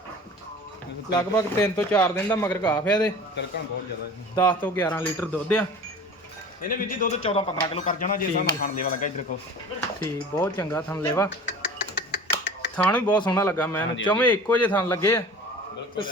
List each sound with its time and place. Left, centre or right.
1.2 s speech: centre
4.4 s speech: centre
6.6 s a man's voice: left; by 7.9 s centre
7.9 s speech: left
10.0 s speech: centre
11.4 s finger snapping: left
12.7 s speech: centre